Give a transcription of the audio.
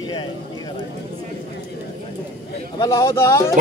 अबे लाओ दाव।